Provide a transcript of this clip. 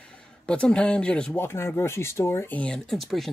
But sometimes you're just walking around a grocery store and inspiration